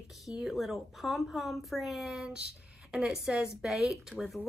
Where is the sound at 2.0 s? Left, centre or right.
Centre.